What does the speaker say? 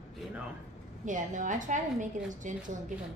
You know. Yeah, no, I try to make it as gentle and give them